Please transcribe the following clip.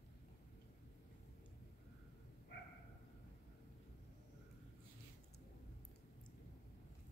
(no speech)